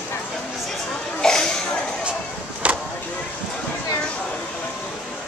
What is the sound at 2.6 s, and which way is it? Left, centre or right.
Vehicle, right.